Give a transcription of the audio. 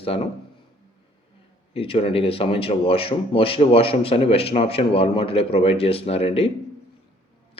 ఇది చూడండి, ఇది సంబంధించిన washroom. Mostly washrooms అన్ని western option wall మౌంటెడే provide చేస్తున్నారండి.